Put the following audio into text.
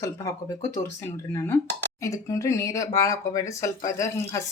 ಸ್ವಲ್ಪ ಹಾಕೋಬೇಕು. ತೋರಿಸ್ತೀನಿ ನೋಡ್ರಿ ನಾನು. ಇದಕ್ಕೆ ನೋಡ್ರಿ, ನೀರು ಭಾಳ ಹಾಕೋಬೇಡ್ರಿ, ಸ್ವಲ್ಪ ಅದ ಹಿಂಗೆ.